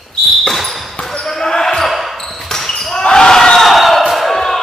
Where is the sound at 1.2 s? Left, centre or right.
Centre.